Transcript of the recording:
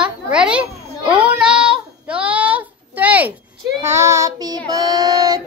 Ready? Uno, dos, tres. Happy birthday.